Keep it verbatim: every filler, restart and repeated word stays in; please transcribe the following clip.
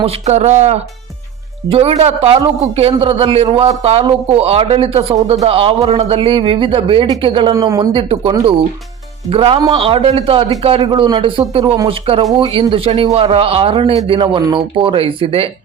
ಮುಷ್ಕರ. ಜೋಯಿಡಾ ತಾಲೂಕು ಕೇಂದ್ರದಲ್ಲಿರುವ ತಾಲೂಕು ಆಡಳಿತ ಸೌಧದ ಆವರಣದಲ್ಲಿ ವಿವಿಧ ಬೇಡಿಕೆಗಳನ್ನು ಮುಂದಿಟ್ಟುಕೊಂಡು ಗ್ರಾಮ ಆಡಳಿತ ಅಧಿಕಾರಿಗಳು ನಡೆಸುತ್ತಿರುವ ಮುಷ್ಕರವು ಇಂದು ಶನಿವಾರ ಆರನೇ ದಿನವನ್ನು ಪೂರೈಸಿದೆ.